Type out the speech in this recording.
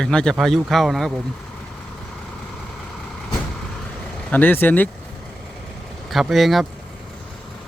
น่าจะพายุเข้านะครับผม อันนี้เซียนิก ขับเองครับ